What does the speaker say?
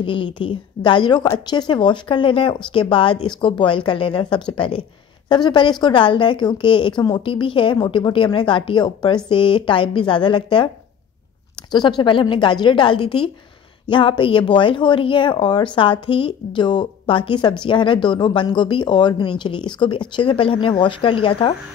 ली थी। गाजरों को अच्छे से वॉश कर लेना है, उसके बाद इसको बॉईल कर लेना है। सबसे पहले इसको डालना है क्योंकि एक तो मोटी भी है, मोटी मोटी हमने काटी है, ऊपर से टाइम भी ज़्यादा लगता है। तो सबसे पहले हमने गाजरें डाल दी थी। यहाँ पे ये बॉयल हो रही है और साथ ही जो बाकी सब्जियाँ हैं ना दोनों, बंद गोभी और ग्रीन चिली, इसको भी अच्छे से पहले हमने वॉश कर लिया था।